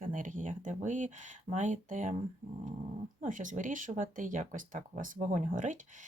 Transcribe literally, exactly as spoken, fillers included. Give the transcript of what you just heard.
Енергіях, де ви маєте, ну, щось вирішувати, якось так у вас вогонь горить.